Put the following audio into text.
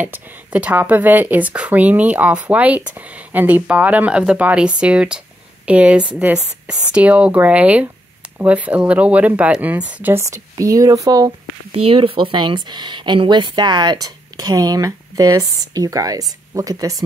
The top of it is creamy off-white, and the bottom of the bodysuit is this steel gray with little wooden buttons. Just beautiful, beautiful things. And with that came this, you guys, look at this.